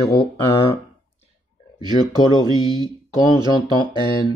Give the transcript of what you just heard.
Numéro 1, je colorie quand j'entends N.